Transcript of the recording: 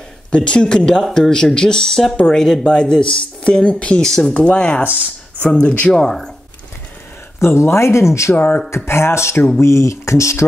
The two conductors are just separated by this thin piece of glass from the jar. The Leyden jar capacitor we constructed